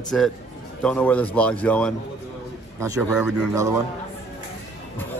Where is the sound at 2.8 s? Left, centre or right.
Centre.